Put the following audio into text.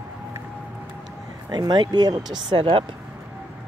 I might be able to set up.